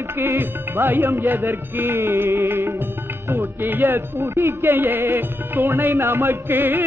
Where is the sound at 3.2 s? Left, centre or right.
Right.